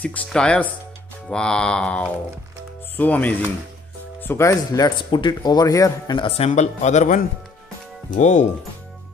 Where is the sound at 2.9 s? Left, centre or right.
Left.